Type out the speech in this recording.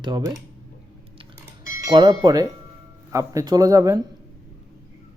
হবে। করার পরে আপনি চলে যাবেন।